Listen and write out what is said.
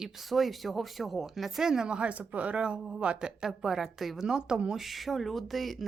ІПСО і всього-всього. На це я намагаюся реагувати оперативно, тому що люди.